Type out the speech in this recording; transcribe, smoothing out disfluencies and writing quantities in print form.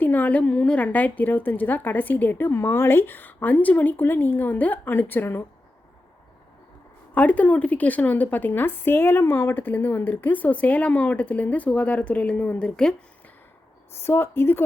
24/3/2025 தான் கடைசி டேட்டு. மாலை 5 மணிக்குள்ளே நீங்கள் வந்து அனுப்பிச்சிடணும். அடுத்த நோட்டிஃபிகேஷன் வந்து பார்த்திங்கன்னா சேலம் மாவட்டத்துலேருந்து வந்திருக்கு. ஸோ சேலம் மாவட்டத்துலேருந்து சுகாதாரத்துறையிலேருந்து வந்திருக்கு. ஸோ இதுக்கு